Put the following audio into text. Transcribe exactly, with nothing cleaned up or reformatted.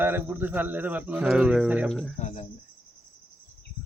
ಬುಡ್ದು ಸಲ್ಲೆದ ಬರ್ಪುನ. ಅವು, ಅವು, ಸರಿ. ಅವು. ಅದೇ ಅದೇ.